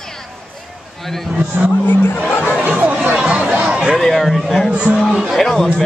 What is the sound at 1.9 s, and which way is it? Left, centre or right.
Speech, left.